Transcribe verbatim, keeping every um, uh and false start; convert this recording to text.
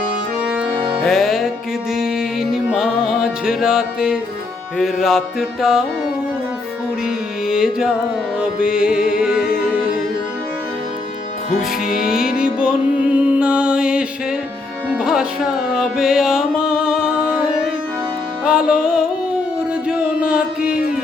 একদিন মাঝরাতে রাতটাও ফুরিয়ে যাবে, খুশির বন্যা এসে ভাসাবে আমায়, আলোর জোনাকি।